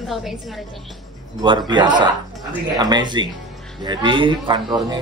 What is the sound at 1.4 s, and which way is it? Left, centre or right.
A woman's voice, centre.